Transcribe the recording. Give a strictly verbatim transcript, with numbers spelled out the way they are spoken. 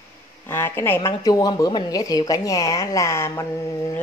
À, cái này măng chua hôm bữa mình giới thiệu cả nhà là mình.